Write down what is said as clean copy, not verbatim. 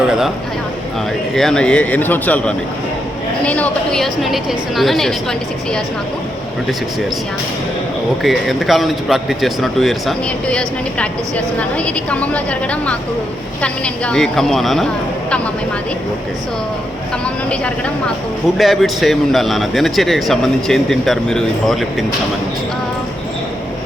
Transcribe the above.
కదా? ఏమన్నా ఎన్ని సంవత్సరాలు రా నీకు? నేను ఒక 2 ఇయర్స్ నుండి చేస్తున్నాను. నేను 2 years చేస్తున్నా. 26 ఇయర్స్ నాకు. 26 years. Yeah. Okay, ఎంతకాలం నుంచి ప్రాక్టీస్ చేస్తున్నావు? 2 ఇయర్సా? నేను 2 ఇయర్స్ నుండి ప్రాక్టీస్ చేస్తున్నాను. ఇది ఖమ్మంలో జరగడం మాకు కన్వీనియంట్గా. మీ ఖమ్మం నాన్న? ఖమ్మమే మాది. సో ఖమ్మం నుండి జరగడం మాకు. ఫుడ్ హ్యాబిట్స్ ఏమి ఉండాలి నాన్న? దినచర్యకు సంబంధించి ఏం తింటారు మీరు ఈ పవర్ లిఫ్టింగ్ సంబంధించి?